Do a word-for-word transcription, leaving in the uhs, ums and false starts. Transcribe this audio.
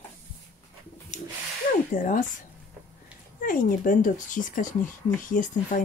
No i teraz ja jej nie będę odciskać, niech, niech jest ten fajny.